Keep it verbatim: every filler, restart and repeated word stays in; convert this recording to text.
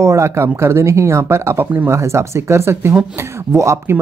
कम कर देने हैं। यहाँ पर आप अपने हिसाब से कर सकते हो, वो आपकी।